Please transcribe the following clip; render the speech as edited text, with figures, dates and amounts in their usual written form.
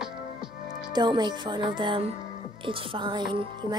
Don't make fun of them. It's fine. You might.